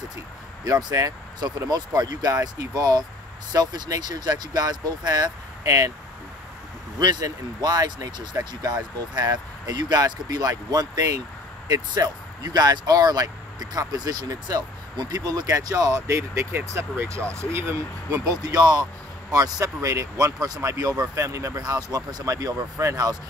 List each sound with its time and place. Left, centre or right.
0.7 s speech: right
0.9 s speech: right
1.7 s speech: right
7.0 s speech: right
15.5 s speech: right
21.5 s speech: right